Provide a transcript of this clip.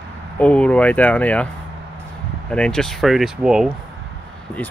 All the way down here, and then just through this wall is